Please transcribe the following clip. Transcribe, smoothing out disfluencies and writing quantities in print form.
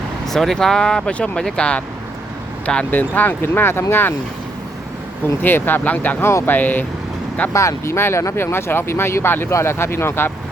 สวัสดีครับไปชมบรรยากาศ การเดินทางขึ้นมาทำงาน กรุงเทพครับหลังจากเข้าไปกลับบ้านปีใหม่แล้วนะพี่น้องเนาะฉลองปีใหม่อยู่บ้านเรียบร้อยแล้วครับพี่น้องครับ